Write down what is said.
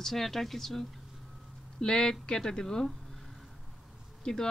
এটা কিছু লেগ কেটে দেব, কিন্তু।